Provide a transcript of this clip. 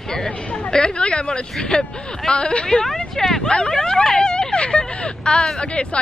Here. Like, I feel like I'm on a trip. We are on a trip. I'm on a trip. Okay, so